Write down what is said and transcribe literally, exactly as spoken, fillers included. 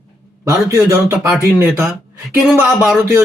ভারতীয় জনতা পার্টির নেতা কিংবা ভারতীয়।